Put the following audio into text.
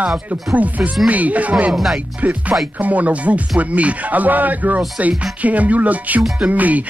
The proof is me. Midnight pit fight, come on the roof with me. A lot of girls say, Cam, you look cute to me.